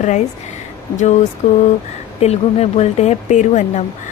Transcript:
Rice, जो उसको तेलुगु में बोलते हैं पेरू अन्नम।